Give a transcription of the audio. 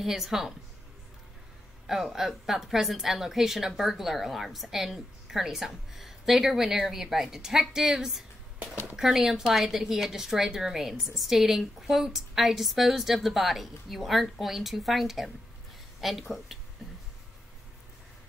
His home. Oh, about the presence and location of burglar alarms in Kearney's home. Later, when interviewed by detectives, Kearney implied that he had destroyed the remains, stating, quote, "I disposed of the body. You aren't going to find him," end quote.